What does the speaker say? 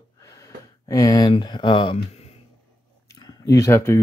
And you just have to